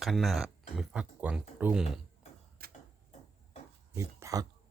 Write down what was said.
คะน้า มีผักกวางตุ้ง มีผัก